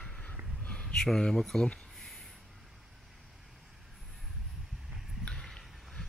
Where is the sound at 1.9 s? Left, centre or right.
Centre.